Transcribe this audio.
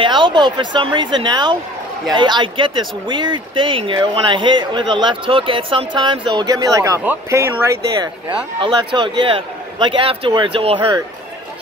Elbow, for some reason now, I get this weird thing when I hit with a left hook at sometimes it will get me like a pain right there. Yeah? A left hook, yeah. Like afterwards it will hurt.